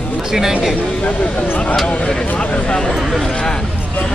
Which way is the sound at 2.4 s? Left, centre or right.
Left.